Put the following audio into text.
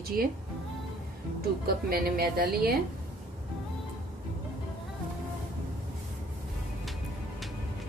लीजिए 2 कप मैंने मैदा लिया है।